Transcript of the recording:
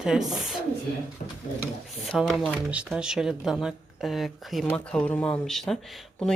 Salam almışlar. Şöyle dana kıyma kavurma almışlar. Bunu